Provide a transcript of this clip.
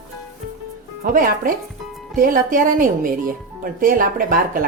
હવે આપણે તેલ અત્યારે નહીં ઉમેરીએ, પણ તેલ આપણે 12 કલાક.